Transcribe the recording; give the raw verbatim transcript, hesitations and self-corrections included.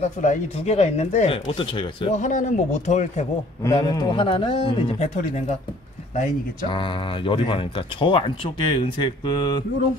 냉각수 라인이 두 개가 있는데 네, 어떤 차이가 있어요? 뭐 하나는 뭐 모터일 테고, 그 다음에 음, 또 하나는 음. 이제 배터리 냉각 라인이겠죠. 아, 열이 네. 많으니까 저 안쪽에 은색은 요런.